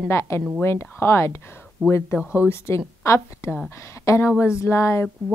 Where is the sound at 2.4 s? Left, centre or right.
Left.